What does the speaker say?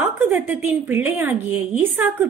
வாக்குத்தத்தத்தின் பிள்ளையாகிய ஈசாக்கு.